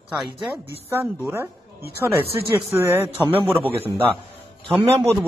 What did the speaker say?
자, 이제 닛산 노렐 2000 SGX의 전면부를 보겠습니다. 전면부도.